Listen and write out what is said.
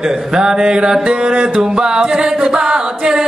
La negra tiene tumbao. Tiene tumbao, tiene.